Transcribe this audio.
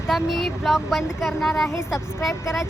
आता मी ब्लॉग बंद करणार आहे. सबस्क्राईब करा.